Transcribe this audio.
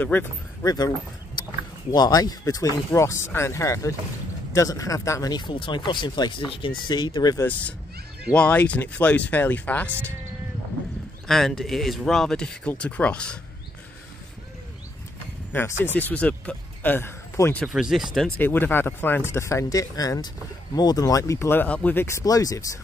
The River Wye between Ross and Hereford doesn't have that many full-time crossing places. As you can see, the river's wide and it flows fairly fast, and it is rather difficult to cross. Now, since this was a point of resistance, it would have had a plan to defend it and more than likely blow it up with explosives.